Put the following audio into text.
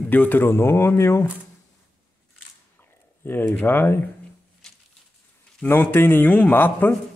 Deuteronômio. E aí vai. Não tem nenhum mapa.